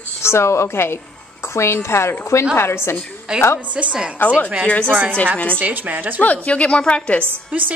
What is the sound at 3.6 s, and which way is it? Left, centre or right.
Speech, right.